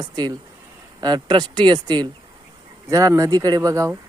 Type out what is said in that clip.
असतील, ट्रस्टी असतील, जरा नदीकडे बघावं.